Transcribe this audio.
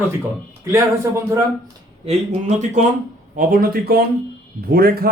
উন্নতিকোণ clear হয়েছে বন্ধুরা? এই উন্নতিকোণ, অবনতিকোণ, ভূরেখা।